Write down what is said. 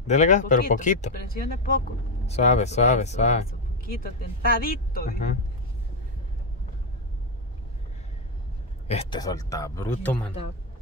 Dele gas, pero poquito. Presione poco. Suave, suave, suave. Poquito, tentadito. Ajá. Este sol está bruto, man.